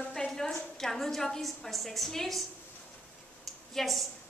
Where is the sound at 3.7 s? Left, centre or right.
Centre.